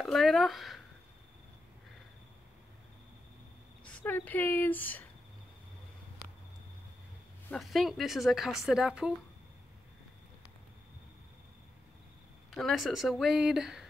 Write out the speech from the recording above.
Later. Snow peas. I think this is a custard apple. Unless it's a weed.